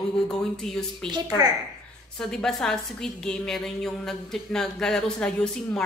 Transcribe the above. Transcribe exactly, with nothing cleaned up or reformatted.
We will going to use paper. Paper. So, di ba sa Squid Game, meron yung nag, naglalaro sila using.